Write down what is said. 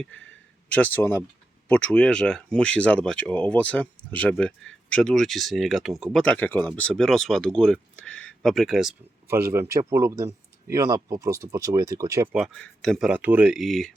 Przez co ona poczuje, że musi zadbać o owoce, żeby przedłużyć istnienie gatunku. Bo tak jak ona by sobie rosła do góry, papryka jest warzywem ciepłolubnym i ona po prostu potrzebuje tylko ciepła, temperatury i